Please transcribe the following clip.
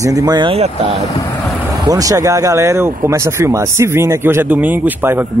De manhã e à tarde. Quando chegar a galera, eu começo a filmar. Se vir, né, que hoje é domingo, os pais vão comer.